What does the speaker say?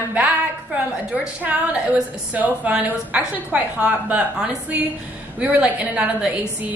I'm back from Georgetown. It was so fun. It was actually quite hot, but honestly, we were like in and out of the AC.